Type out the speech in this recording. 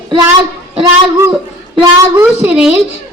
ராகு சிறையில்.